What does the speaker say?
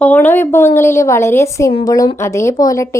ഓണവിഭവങ്ങളിൽ വളരെ സിമ്പിളും അതേപോലെ